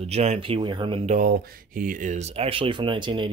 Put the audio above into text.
The giant Pee Wee Herman doll. He is actually from 1980.